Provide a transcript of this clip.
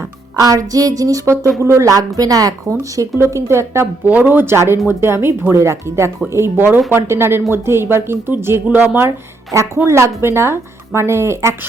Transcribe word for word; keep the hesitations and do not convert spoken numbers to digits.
আর যে জিনিসপত্রগুলো লাগবে না এখন, সেগুলো কিন্তু একটা বড় জারের মধ্যে আমি ভরে রাখি। দেখো, এই বড় কন্টেনারের মধ্যে এইবার কিন্তু যেগুলো আমার এখন লাগবে না, মানে এক।